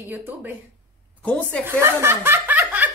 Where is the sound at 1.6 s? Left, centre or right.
Right.